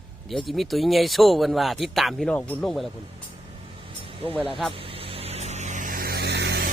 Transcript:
เดี๋ยวจะมีตัวใหญ่โซ่กันว่าติดตามพี่น้องพุ่นลงไปแล้วพุ่น ลงไปแล้วครับ